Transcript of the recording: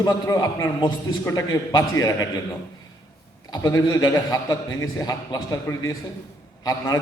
শুধুমাত্র আপনার মস্তিষ্কটাকে বাঁচিয়ে রাখার জন্য। আপনাদের ভিতরে যাদের হাত টাত ভেঙেছে, হাত প্লাস্টার করে দিয়েছে, হাত নাড়া।